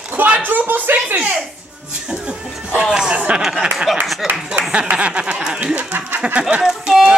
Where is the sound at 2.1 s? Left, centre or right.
Centre.